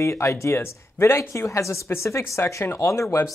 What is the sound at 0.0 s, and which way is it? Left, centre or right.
Speech, left.